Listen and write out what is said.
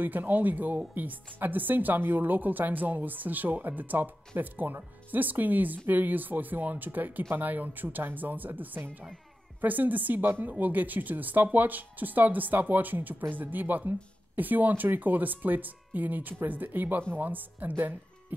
You can only go east. At the same time, your local time zone will still show at the top left corner. So this screen is very useful if you want to keep an eye on two time zones at the same time. Pressing the C button will get you to the stopwatch. To start the stopwatch, you need to press the D button. If you want to record a split, you need to press the A button once, and then it